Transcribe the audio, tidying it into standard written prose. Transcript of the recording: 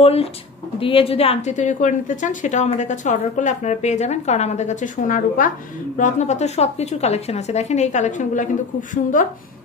দিয়ে যদি আংটি তৈরি করে নিতে চান সেটাও আমাদের কাছে অর্ডার করলে আপনারা পেয়ে যাবেন, কারণ আমাদের কাছে সোনা, রূপা, রত্নপাথর সবকিছুর কালেকশন আছে। দেখেন এই কালেকশনগুলো কিন্তু খুব সুন্দর।